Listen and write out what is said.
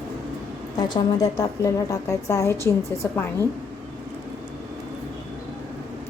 त्याच्यामध्ये आता आपल्याला टाकायचं आहे चिंचेचं पाणी.